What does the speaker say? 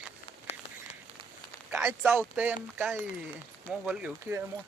काय चावतंय आणि काय मोबाईल घेऊ की.